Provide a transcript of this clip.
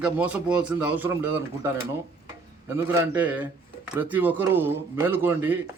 ఇంకా మోసపోవాల్సింది అవసరం లేదనుకుంటా నేను. ఎందుకంటే ప్రతి ఒక్కరూ మేలుకోండి.